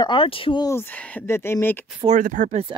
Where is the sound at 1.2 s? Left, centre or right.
Left.